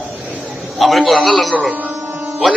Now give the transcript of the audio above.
America అన్నా, లండన్లో అన్నా. వాళ్ళు.